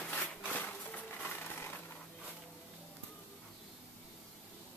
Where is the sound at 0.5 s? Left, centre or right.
Left.